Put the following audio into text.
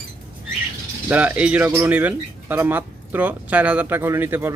যারা এই জোড়াগুলো নেবেন তারা মাত্র 4000 টাকা হলে নিতে পারবেন।